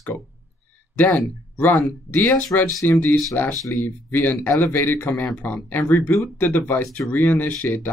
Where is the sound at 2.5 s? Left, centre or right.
Left.